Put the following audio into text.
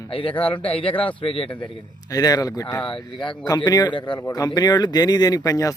5 ఎకరాలు ఉంటే 5 ఎకరాలు స్ప్రే చేయడం జరిగింది. 5 ఎకరాలకు కొట్టారు. ఇది కాక ఇంకో 3 ఎకరాలు కూడా ఉంది. కంపెనీ వాళ్ళు దేనికి దేనికి పనిచేస్తారు?